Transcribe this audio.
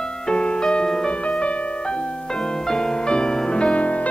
(no speech)